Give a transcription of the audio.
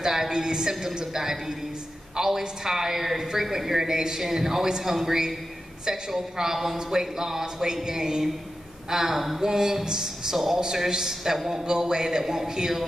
Diabetes, symptoms of diabetes, always tired, frequent urination, always hungry, sexual problems, weight loss, weight gain, wounds, so ulcers that won't go away, that won't heal.